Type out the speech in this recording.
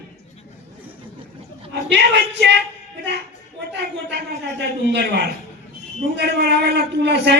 આ બે વચ્ચે બધા ગોટા ગોટા કરતા હતા ડુંગરવાળા. ડુંગરવાળા આવેલા તુલા સાહેબ.